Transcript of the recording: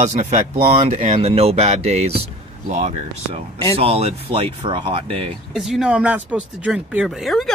Cause and Effect Blonde and the No Bad Days Lager. So a solid flight for a hot day. As you know, I'm not supposed to drink beer, but here we go.